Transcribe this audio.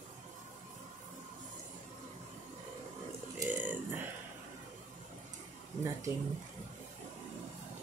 And nothing.